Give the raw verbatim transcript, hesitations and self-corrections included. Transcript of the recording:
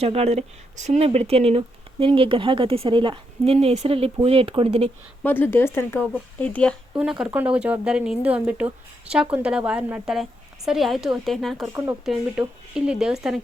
ಜಗಳ ಆಡಿದ್ರೆ ಸುಮ್ಮನೆ ಬಿಡ್ತೀಯ ನೀನು? ನಿನಗೆ ಗ್ರಹಗತಿ ಸರಿಯಿಲ್ಲ, ನಿನ್ನ ಹೆಸರಲ್ಲಿ ಪೂಜೆ ಇಟ್ಕೊಂಡಿದ್ದೀನಿ, ಮೊದಲು ದೇವಸ್ಥಾನಕ್ಕೆ ಹೋಗು. ಇದೆಯಾ ಇವನ್ನ ಕರ್ಕೊಂಡು ಹೋಗೋ ಜವಾಬ್ದಾರಿ ನಿಂದು ಅಂದ್ಬಿಟ್ಟು ಶಾಕುಂತಲ ವಾರ್ನ್ ಮಾಡ್ತಾಳೆ. ಸರಿ ಆಯಿತು ಅತ್ತೆ, ನಾನು ಕರ್ಕೊಂಡು ಹೋಗ್ತೀನಿ ಅಂದ್ಬಿಟ್ಟು ಇಲ್ಲಿ ದೇವಸ್ಥಾನಕ್ಕೆ.